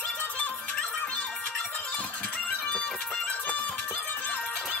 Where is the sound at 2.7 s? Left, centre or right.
Left.